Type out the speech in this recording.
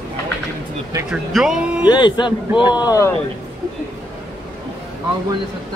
I want to get into the picture. Yo! Yay, Sammy boy!